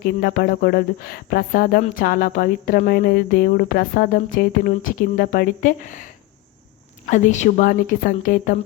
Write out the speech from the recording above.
కింద పడకూడదు. ప్రసాదం చాలా పవిత్రమైనది. దేవుడు ప్రసాదం చేతి నుంచి కింద పడితే అది శుభానికి సంకేతం.